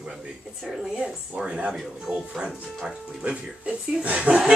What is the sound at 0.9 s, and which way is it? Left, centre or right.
Speech, centre.